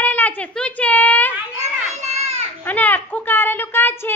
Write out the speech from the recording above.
કારેલા છે. શું છે? અને આખું કારેલું કા છે?